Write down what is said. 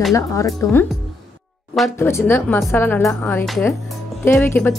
நல்லா ஆறட்டும். வறுத்து வச்சிருந்த மசாலா நல்லா ஆறிட்டு தேவைக்கேற்ப.